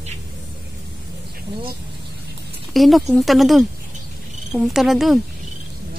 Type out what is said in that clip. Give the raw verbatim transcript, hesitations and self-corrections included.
Ayun na, pumunta na dun. Pumunta na dun.